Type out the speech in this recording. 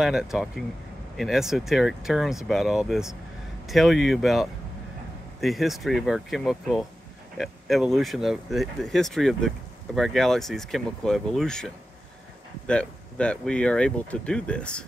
Planet talking in esoteric terms about all this tell you about the history of our chemical evolution, of the history of our galaxy's chemical evolution, that we are able to do this.